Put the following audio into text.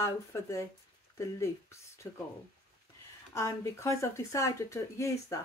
Allow for the loops to go. And because I've decided to use that.